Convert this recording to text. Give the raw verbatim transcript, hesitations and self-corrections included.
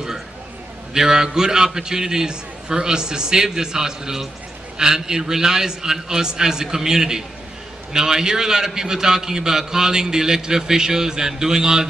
There are good opportunities for us to save this hospital, and it relies on us as a community. Now, I hear a lot of people talking about calling the elected officials and doing all.